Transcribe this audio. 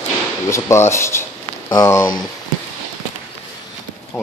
It was a bust.